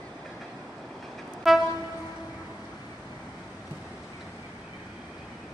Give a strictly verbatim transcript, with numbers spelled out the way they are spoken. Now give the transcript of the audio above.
(no speech)